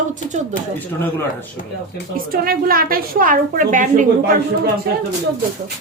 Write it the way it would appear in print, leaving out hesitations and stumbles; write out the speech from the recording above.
হচ্ছে 1400। স্টোনেরগুলো 2800। স্টোনের গুলো 2800, আর উপরে ব্যান্ডিং রূপার গুলো হচ্ছে 1400।